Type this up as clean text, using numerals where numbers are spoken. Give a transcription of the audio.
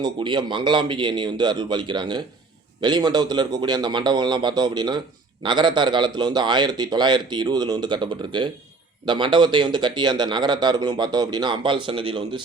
கூடிய மங்களாம்பிகை அணி வந்து அருள் பாலிக்கிறாங்க. வெளி மண்டபத்தில் இருக்கக்கூடிய அந்த மண்டபம்லாம் பார்த்தோம் அப்படின்னா நகரத்தார் காலத்தில் வந்து 1920 வந்து கட்டப்பட்டிருக்கு. இந்த மண்டபத்தை வந்து கட்டிய அந்த நகரத்தார்களும் பார்த்தோம் அப்படின்னா அம்பாள் சன்னதியில் வந்து